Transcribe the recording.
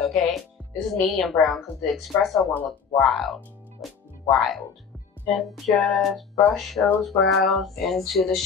Okay, this is medium brown because the espresso one looked wild, like wild. And just brush those brows into the